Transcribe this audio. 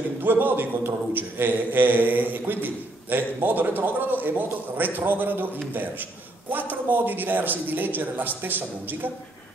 In due modi in controluce, e quindi modo retrogrado e modo retrogrado inverso. Quattro modi diversi di leggere la stessa musica.